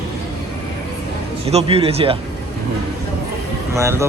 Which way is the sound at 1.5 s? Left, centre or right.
Centre.